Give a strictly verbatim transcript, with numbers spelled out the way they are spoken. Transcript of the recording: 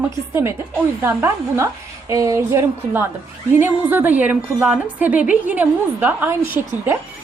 İstemedim. O yüzden ben buna e, yarım kullandım. Yine muza da yarım kullandım. Sebebi yine muz da aynı şekilde.